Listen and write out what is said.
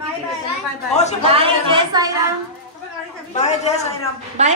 Bye, Jai Sai Ram. Bye, Jai Sai Ram. Bye.